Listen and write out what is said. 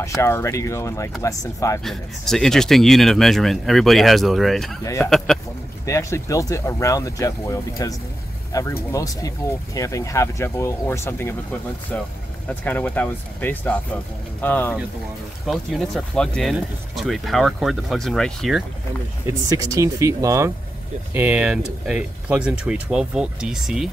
Shower ready to go in like less than 5 minutes. It's an interesting unit of measurement. Everybody has those, right? Yeah. They actually built it around the Jetboil because most people camping have a Jetboil or something of equivalent, so that's kind of what that was based off of. Both units are plugged in to a power cord that plugs in right here. It's 16 feet long and it plugs into a 12-volt DC.